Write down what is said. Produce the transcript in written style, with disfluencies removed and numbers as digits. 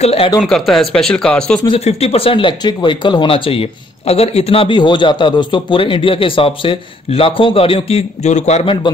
Add on करता है special cars, तो उसमें से 50% इलेक्ट्रिक व्हीकल होना चाहिए। अगर इतना भी हो जाता दोस्तों, पूरे इंडिया के हिसाब से लाखों गाड़ियों की जो रिक्वायरमेंट।